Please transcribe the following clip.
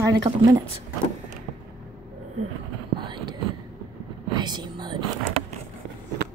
In a couple minutes. Mud. I see mud.